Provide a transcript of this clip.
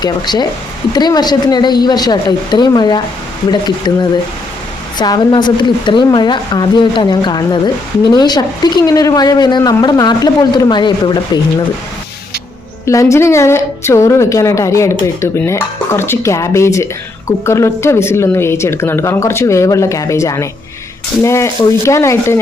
പക്ഷേ ഇത്രയും വർഷത്തിനിടെ ഈ വർഷമാട്ടോ ഇത്രയും മഴ ഇവിടെ കിട്ടുന്നത്. സാവൻ മാസത്തിൽ ഇത്രയും മഴ ആദ്യമായിട്ടാണ് ഞാൻ കാണുന്നത്. ഇങ്ങനെ ശക്തിക്ക് ഇങ്ങനെ ഒരു മഴ പെയ്യുന്നത് നമ്മുടെ നാട്ടിലെ പോലത്തെ ഒരു മഴ ഇപ്പോൾ ഇവിടെ പെയ്യുന്നത്. ലഞ്ചിന് ഞാൻ ചോറ് വെക്കാനായിട്ട് അരി അടുപ്പിട്ടു. പിന്നെ കുറച്ച് ക്യാബേജ് കുക്കറിലൊറ്റ വിസിലൊന്ന് വേവിച്ചെടുക്കുന്നുണ്ട്. കാരണം കുറച്ച് വേവുള്ള ക്യാബേജാണേ. പിന്നെ ഒഴിക്കാനായിട്ട്.